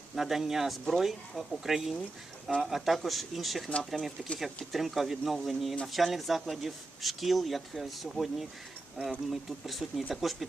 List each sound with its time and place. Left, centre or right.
0.2 s speech: centre